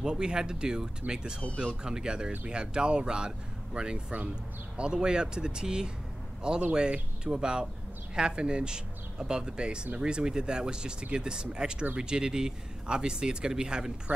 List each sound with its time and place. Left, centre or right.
0.0 s speech: centre